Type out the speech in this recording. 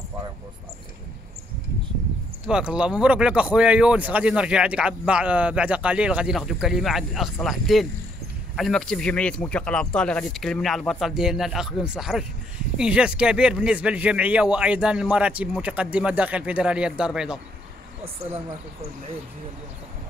تبارك الله، مبروك لك أخويا يونس. غادي نرجع عندك بعد قليل، غادي ناخذ كلمة عند الأخ صلاح الدين على مكتب جمعية ملتقى الأبطال، غادي يتكلمنا على البطل ديالنا الأخ يونس الحرش. إنجاز كبير بالنسبة للجمعية وأيضا المراتب المتقدمة داخل فيدرالية الدار البيضاء. والسلام عليكم خويا العيد، جينا اليوم.